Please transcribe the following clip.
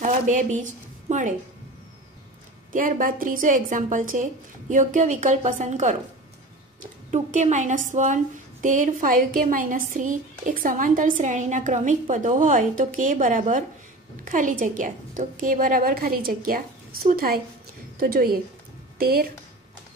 આવા બે બીજ મળે. ત્યારબાદ ત્રીજો એક્ઝામ્પલ છે, યોગ્ય વિકલ્પ પસંદ કરો. 2k - 1, 13, 5k - 3 એક સમાંતર શ્રેણીના ક્રમિક પદો હોય તો કે બરાબર ખાલી જગ્યા. તો કે બરાબર ખાલી જગ્યા શું થાય? તો જોઈએ, 13.